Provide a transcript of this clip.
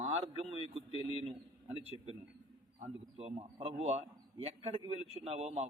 మార్గము మీకు తెలియను అని చెప్పెను. అందుకు తోమా, ప్రభువా, ఎక్కడికి వెళుచున్నావో మాకు